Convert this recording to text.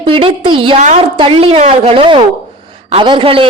பிடித்து யார் தள்ளினார்களோ அவர்களே.